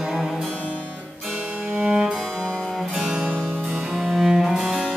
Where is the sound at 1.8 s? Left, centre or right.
Centre.